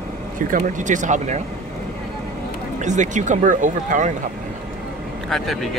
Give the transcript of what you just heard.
Cucumber? Do you taste the habanero? Is the cucumber overpowering the habanero? At the beginning.